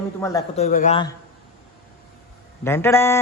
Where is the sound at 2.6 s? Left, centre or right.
Centre.